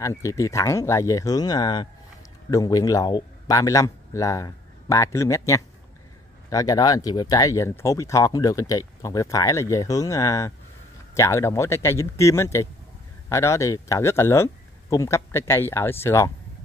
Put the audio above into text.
Anh chị đi thẳng là về hướng đường huyện lộ 35 là 3 km nha. Đó, cái đó anh chị quẹo trái về thành phố Mỹ Tho cũng được anh chị. Còn quẹo phải là về hướng chợ đầu mối trái cây Vĩnh Kim anh chị. Ở đó thì chợ rất là lớn, cung cấp trái cây ở Sài Gòn.